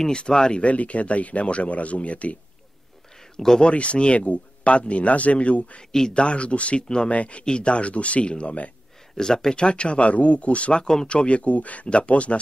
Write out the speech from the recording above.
Stvari velike da ih ne možemo razumjeti. Govori snijegu, padni na zemlju, i daždu sitnome i daždu silnome. Zapečaćava ruku svakom čovjeku da pozna.